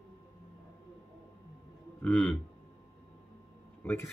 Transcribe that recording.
Like